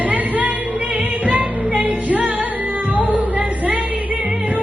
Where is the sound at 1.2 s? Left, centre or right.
Right.